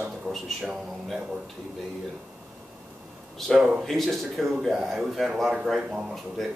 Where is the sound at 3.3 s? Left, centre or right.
Centre.